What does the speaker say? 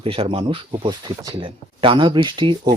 পেশার মানুষ উপস্থিত ছিলেন। টানা বৃষ্টি ও